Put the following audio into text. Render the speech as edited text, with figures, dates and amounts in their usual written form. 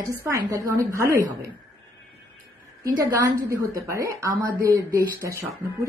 Is fine, তাহলে অনেক ভালোই হবে। তিনটা গান যদি হতে পারে, আমাদের দেশটা স্বপ্নপুরী।